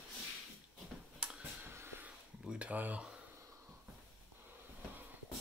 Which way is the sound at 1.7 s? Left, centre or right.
Right.